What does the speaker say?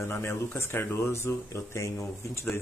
Meu nome é Lucas Cardoso, eu tenho 22